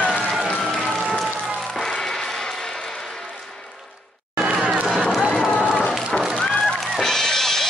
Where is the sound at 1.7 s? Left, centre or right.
Centre.